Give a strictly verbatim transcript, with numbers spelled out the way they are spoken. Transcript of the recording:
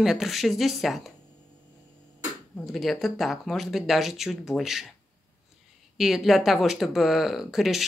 Метров шестьдесят. Вот где-то так, может быть, даже чуть больше. И для того, чтобы корешки